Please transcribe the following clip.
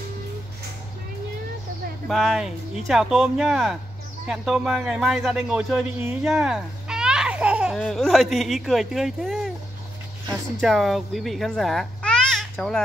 Bye, Ý chào Tôm nhá. Hẹn Tôm ngày mai ra đây ngồi chơi với Ý nhá. Ừ, rồi thì Ý cười tươi thế. Xin chào quý vị khán giả. Cháu là.